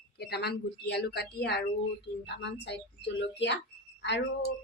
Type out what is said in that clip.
কেইটামান গুটি আলু কাটি আৰু তিনিটামান চাৰি জলকীয়া আৰু।